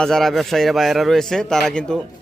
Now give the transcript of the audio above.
যারা ব্যবসায়ীরা বাইরা রয়েছে তারা কিন্তু।